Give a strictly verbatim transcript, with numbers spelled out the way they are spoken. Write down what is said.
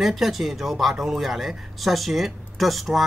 နဲ့ဖျက်ချင်ကျွန်တော်ဘာသုံးလို့ရလဲ section destroy။